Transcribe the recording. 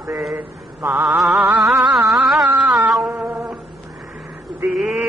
से पाऊं।